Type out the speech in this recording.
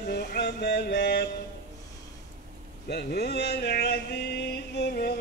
عملا فهو العزيز.